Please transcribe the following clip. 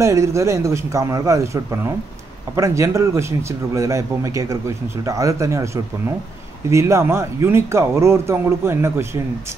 எழுதிருக்கிறதுல எந்த கொஷின் காமனாக இருக்கோ அதை லிஸ்ட் அவுட் பண்ணணும். அப்புறம் ஜென்ரல் கொஷின்ஸ் இருக்குல்ல, இதெல்லாம் எப்போவுமே கேட்குற கொஷின் சொல்லிட்டு அதை தனியாக லிஸ்ட் அவுட் பண்ணணும். இது இல்லாமல் யூனிக்காக ஒரு ஒருத்தவங்களுக்கும் என்ன கொஷின்.